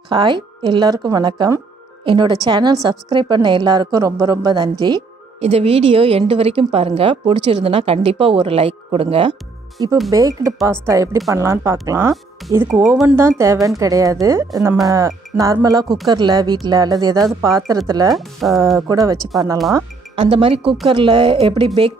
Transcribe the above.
Hi, எல்லாருக்கும் வணக்கம். என்னோடய சேனல் சப்ஸ்கிரைப் பண்ண எல்லாருக்கும் ரொம்ப ரொம்ப நன்றி. இந்த வீடியோ எண்டு வரைக்கும் பாருங்கள். பிடிச்சிருந்துன்னா கண்டிப்பாக ஒரு லைக் கொடுங்க. இப்போ பேக்டு பாஸ்தா எப்படி பண்ணலான்னு பார்க்கலாம். இதுக்கு ஓவன் தான் தேவைன்னு கிடையாது. நம்ம நார்மலாக குக்கரில் வீட்டில் அல்லது ஏதாவது பாத்திரத்தில் கூட வச்சு பண்ணலாம். அந்த மாதிரி குக்கரில் எப்படி பேக்